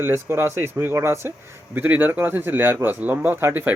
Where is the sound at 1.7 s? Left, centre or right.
Right.